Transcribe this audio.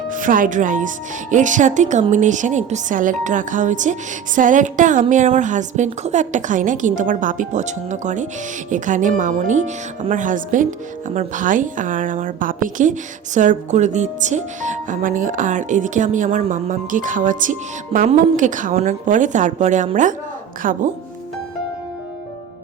Fried rice. এর সাথে কম্বিনেশানে একটু স্যালাড রাখা হয়েছে। স্যালাডটা আমি আর আমার হাজব্যান্ড খুব একটা খাই না, কিন্তু আমার বাপি পছন্দ করে। এখানে মামনি, আমার হাজব্যান্ড, আমার ভাই আর আমার বাপিকে সার্ভ করে দিচ্ছে। মানে আর এদিকে আমি আমার মাম্মামকে খাওয়াচ্ছি। মাম্মামকে খাওয়ানোর পরে তারপরে আমরা খাবো।